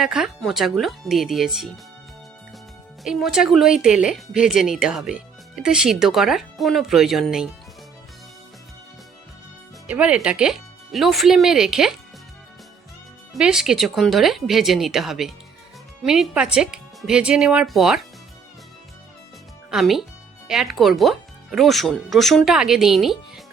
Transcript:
রাখা মোচাগুলো দিয়ে দিয়েছি। এই মোচাগুলো এই তেলে ভেজে নিতে হবে, এতে সিদ্ধ করার কোনো প্রয়োজন নেই। এবার এটাকে লো ফ্লেমে রেখে বেশ কিছুক্ষণ ধরে ভেজে নিতে হবে। মিনিট 5 ভেজে নেওয়ার পর আমি অ্যাড করব রসুন। রসুনটা আগে দিইনি।